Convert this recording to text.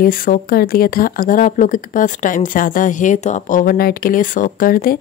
सोक कर दिया था। अगर आप लोगों के पास टाइम ज़्यादा है तो आप ओवरनाइट के लिए सोक कर दें।